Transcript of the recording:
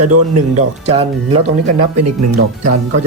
จะโดน 1 ดอกจัน แล้วตรงนี้ก็นับเป็นอีก 1 ดอกจันก็จะ